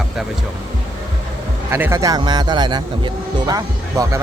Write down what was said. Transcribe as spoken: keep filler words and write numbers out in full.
ท่านผู้ชม อันนี้เขาจ้างมาเท่าไหร่นะสมคิดดูปะบอกได้ไหม?